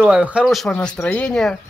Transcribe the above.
Желаю хорошего настроения.